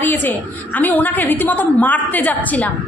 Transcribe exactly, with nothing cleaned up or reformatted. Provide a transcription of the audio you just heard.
দাঁড়িয়েছে, আমি ওনাকে রীতিমতো মারতে যাচ্ছিলাম।